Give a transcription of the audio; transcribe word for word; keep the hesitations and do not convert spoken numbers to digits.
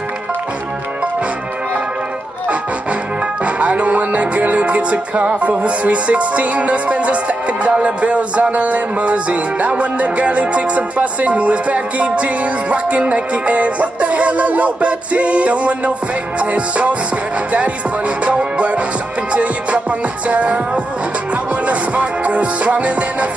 I don't want a girl who gets a car for her sweet sixteen, or spends a stack of dollar bills on a limousine. I want a girl who takes a bus and who is baggy jeans, rocking Nike Airs. What the hell, a low Betty? Don't want no fake tan, short skirt, daddy's money don't work. Shop until you drop on the town. I want a smart girl, stronger than a